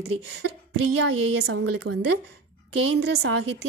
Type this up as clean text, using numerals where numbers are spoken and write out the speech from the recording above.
Priya AS அவங்களுக்கு வந்து கேந்திர சாகித்ய.